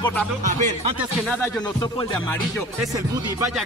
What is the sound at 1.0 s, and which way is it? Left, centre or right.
Speech, centre.